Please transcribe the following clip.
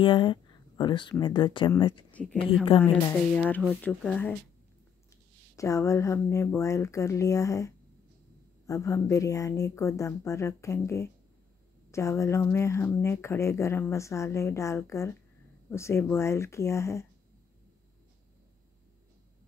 है और उसमें 2 चम्मच चिकन घी का हमारा मिलाया। तैयार हो चुका है। चावल हमने बॉयल कर लिया है। अब हम बिरयानी को दम पर रखेंगे। चावलों में हमने खड़े गरम मसाले डालकर उसे बॉयल किया है।